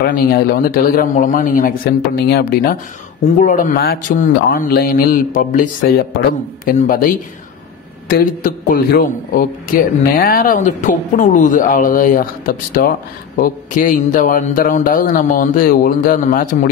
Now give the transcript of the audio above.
நீங்கள் அதில் வந்து டெலிகிராம் மூலமாக நீங்கள் எனக்கு சென்ட் பண்ணீங்க அப்படின்னா உங்களோட மேட்சும் ஆன்லைனில் பப்ளிஷ் செய்யப்படும் என்பதை தெரிவித்துக் கொள்கிறோம். ஓகே, நேராக வந்து டொப்புன்னு உழுவுது, அவ்வளோதான் ஐயா, தப்பிச்சிட்டோம். ஓகே, இந்த ரவுண்டாவது நம்ம வந்து ஒழுங்காக அந்த மேட்சை.